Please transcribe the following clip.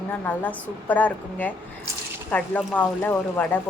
நல்லா சூப்பராக இருக்குங்க. கடலை மாவில் ஒரு வடை.